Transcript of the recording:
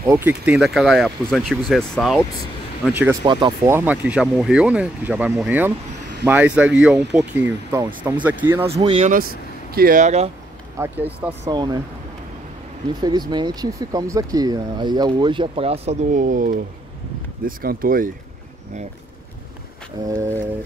Olha o que que tem daquela época, os antigos ressaltos, antigas plataformas, que já morreu, né? Que já vai morrendo. Mas ali, ó, um pouquinho. Então, estamos aqui nas ruínas que era aqui a estação, né? Infelizmente, ficamos aqui. Aí é hoje a praça desse cantor aí, né?